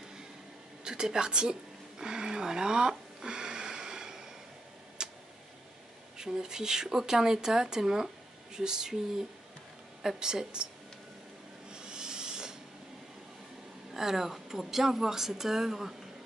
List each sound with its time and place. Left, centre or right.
0.8 s a sound: centre
5.0 s tick: centre
6.1 s speech: centre
10.2 s speech: centre
11.7 s a sound: centre
13.9 s speech: centre